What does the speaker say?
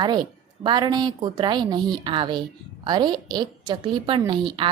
બારણે કૂતરાય નહીં આવે. અરે, એક ચકલી પણ નહીં.